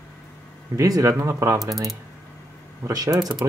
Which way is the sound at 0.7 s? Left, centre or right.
Right.